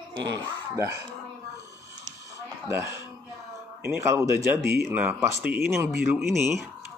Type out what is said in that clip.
Dah. Dah. Ini kalau udah jadi, nah pastiin yang biru ini.